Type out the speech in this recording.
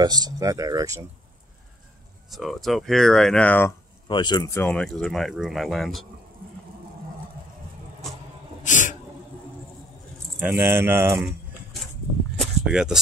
West, that direction. So it's up here right now. Probably shouldn't film it because it might ruin my lens. And then we got the